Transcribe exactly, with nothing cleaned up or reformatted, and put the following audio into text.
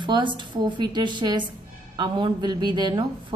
First forfeited shares amount will be there, no?